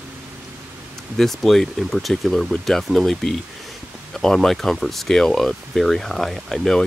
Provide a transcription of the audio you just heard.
This blade in particular would definitely be on my comfort scale of very high. I know I